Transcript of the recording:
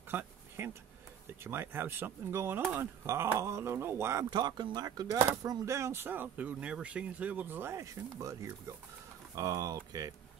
Hint that you might have something going on. I don't know why I'm talking like a guy from down south who never seen civilization, but here we go. Okay.